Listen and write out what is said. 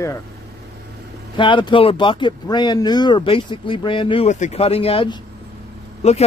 Here. Caterpillar bucket, brand new or basically brand new with the cutting edge. Look